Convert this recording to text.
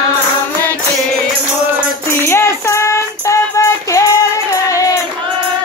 नाम के मोती। ये संत बखेर गए।